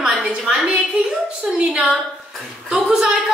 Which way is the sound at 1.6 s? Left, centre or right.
Centre.